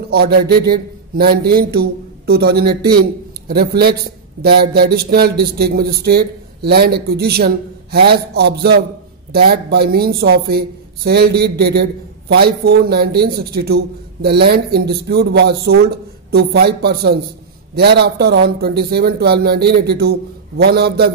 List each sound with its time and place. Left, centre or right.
0.1 s a man's voice: right